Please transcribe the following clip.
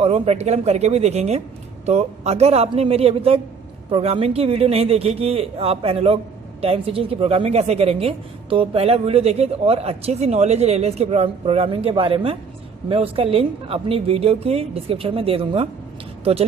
और वो हम प्रैक्टिकल हम करके भी देखेंगे। तो अगर आपने मेरी अभी तक प्रोग्रामिंग की वीडियो नहीं देखी कि आप analogue time switches की प्रोग्रामिंग कैसे करेंगे, तो पहला वीडियो देखें और अच्छी सी नॉलेज ले लें इसकी प्रोग्रामिंग के बारे में। मैं उसका लिंक अपनी वीडियो की डिस्क्रिप्शन में दे दूँगा। तो चलिए।